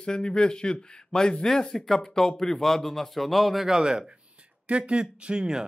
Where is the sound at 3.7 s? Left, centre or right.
Centre.